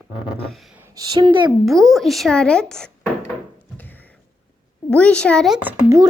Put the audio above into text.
Şimdi bu işaret.